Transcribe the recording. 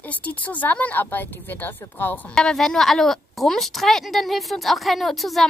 Ist die Zusammenarbeit, die wir dafür brauchen. Aber wenn nur alle rumstreiten, dann hilft uns auch keine Zusammenarbeit.